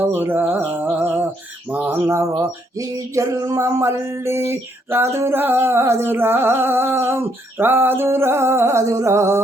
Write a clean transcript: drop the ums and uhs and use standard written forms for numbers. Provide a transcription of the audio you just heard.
మానవ ఈ జన్మ మళ్ళీ రాదు రాదురా, రాదు రాదురా.